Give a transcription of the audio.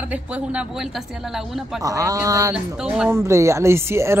Después una vuelta hacia la laguna para que vayan viendo ahí las tomas. Hombre, ya le hicieron.